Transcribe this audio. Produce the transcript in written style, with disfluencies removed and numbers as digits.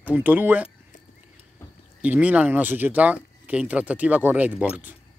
Punto 2. Il Milan è una società che è in trattativa con Redbird.